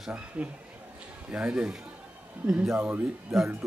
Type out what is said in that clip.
Sax yaa ngi dégg. Njaago bi daal di.